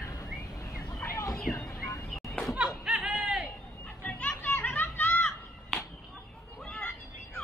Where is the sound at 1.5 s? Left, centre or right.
Left.